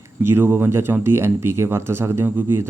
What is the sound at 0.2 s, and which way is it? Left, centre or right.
Speech, right.